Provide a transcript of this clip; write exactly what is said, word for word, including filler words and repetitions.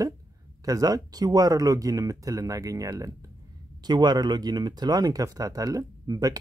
ከዛ Q R login የምትል እናገኛለን። Q R login የምትለዋን እንከፍታታለን።